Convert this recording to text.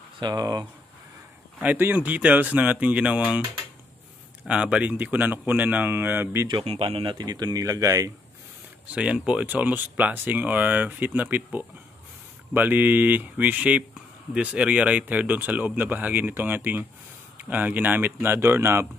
So, ito yung details ng ating ginawang bali hindi ko na nakunan ng video kung paano natin ito nilagay. So yan po, it's almost plussing or fit na fit po. Bali, we shape this area right here doon sa loob na bahagi nitong ating ginamit na doorknob.